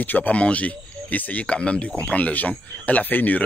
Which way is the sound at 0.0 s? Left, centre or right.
Left.